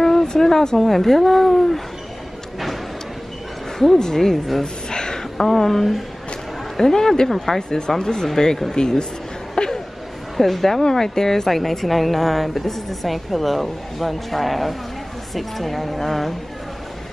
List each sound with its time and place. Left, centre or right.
0.0 s a sound: centre
0.3 s speech: centre
0.8 s a woman's voice: centre
3.7 s speech: centre
4.0 s speech: centre
4.8 s a sound: left
5.6 s speech: centre
8.0 s speech: left
9.6 s a sound: left
10.3 s a woman's voice: centre
10.8 s a woman's voice: centre